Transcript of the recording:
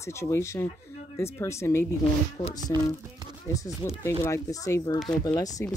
Situation. This person may be going to court soon. This is what they would like to say, Virgo. But let's see.